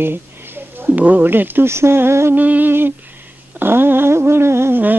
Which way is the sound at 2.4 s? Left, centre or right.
Right.